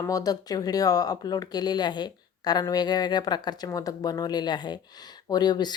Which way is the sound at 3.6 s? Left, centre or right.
Left.